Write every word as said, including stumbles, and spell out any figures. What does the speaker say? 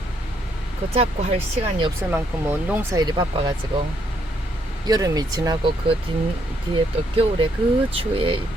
그 잡고 할 시간이 없을 만큼 뭐 농사일이 바빠가지고 여름이 지나고 그 뒤, 뒤에 또 겨울에 그 추위에.